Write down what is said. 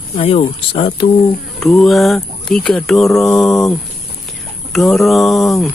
Ayo, 1, 2, 3, dorong. Dorong.